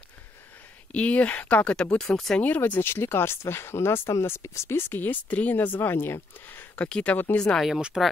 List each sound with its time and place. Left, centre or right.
0.9 s speech: left
2.4 s speech: left
6.7 s speech: left
7.6 s speech: centre